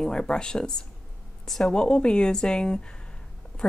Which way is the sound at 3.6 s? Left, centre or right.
Centre.